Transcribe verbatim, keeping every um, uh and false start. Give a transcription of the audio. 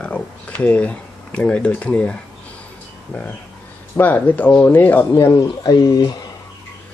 OK ហ្នឹងហើយដូចគ្នាបាទបាទវីដេអូនេះអត់មានអី។